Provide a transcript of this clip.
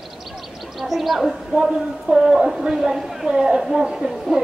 I think that was Wadham 4 or 3 lengths clear of Woolston 2.